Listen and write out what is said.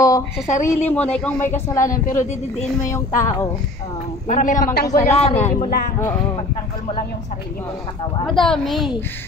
Sa sarili mo na ikaw may kasalanan pero dididiin mo yung tao. Hindi Para may naman pagtanggol yung sarili mo lang. Oo. Pagtanggol mo lang yung sarili mo, yung katawan. Madami.